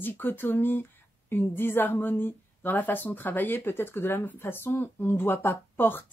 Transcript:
Dichotomie, une disharmonie dans la façon de travailler. Peut-être que de la même façon, on ne doit pas porter.